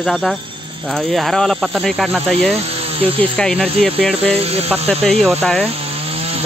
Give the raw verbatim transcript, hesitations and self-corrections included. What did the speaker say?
ज़्यादा ये हरा वाला पत्ता नहीं काटना चाहिए, क्योंकि इसका एनर्जी ये पेड़ पे, ये पत्ते पे ही होता है।